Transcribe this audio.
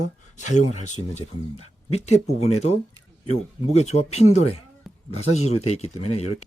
사용을 할 수 있는 제품입니다. 밑에 부분에도 요 무게추와 핀도레 나사시로 되어 있기 때문에 이렇게.